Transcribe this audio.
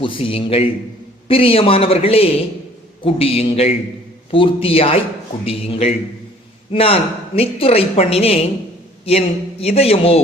புசியுங்கள். பிரியமானவர்களே, குடியுங்கள், பூர்த்தியாய் குடியுங்கள். நான் நித்துரை பண்ணினேன், என் இதயமோ.